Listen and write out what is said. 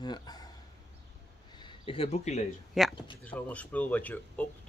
Ja. Ik ga het boekje lezen. Ja. Het is allemaal spul wat je op